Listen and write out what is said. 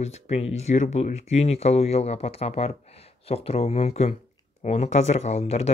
Көздікпен игеру бұл үлкен экологиялық апатқа апарып соқтыруы мүмкін. Оны қазір ғалымдар да.